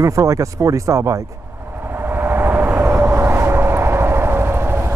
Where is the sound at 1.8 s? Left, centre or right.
Right.